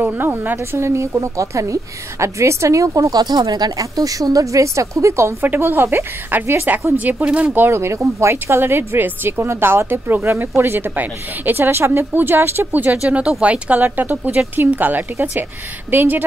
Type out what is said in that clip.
ওড়নাটা আসলে নিয়ে কোনো কথা নেই, আর ড্রেসটা নিয়েও কোনো কথা হবে না, কারণ এত সুন্দর ড্রেসটা খুবই কমফোর্টেবল হবে। আর ভিউয়ার্স, এখন যে পরিমাণ গরম, এরকম হোয়াইট কালারের ড্রেস যে কোনো দাওয়াতে প্রোগ্রামে পরে যেতে পারেন। এছাড়া সামনে পূজা আসছে, পূজার জন্য তো হোয়াইট কালারটা তো পূজার থিম কালার, ঠিক আছে। দেন যেটা